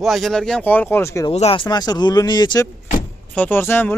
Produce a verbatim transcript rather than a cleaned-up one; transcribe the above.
Bu akalarga ham qoyil qolish kerak. O'zi asli mana shu rulini yechib sotib yuborsa ham.